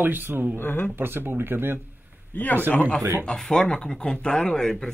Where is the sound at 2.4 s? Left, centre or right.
Left.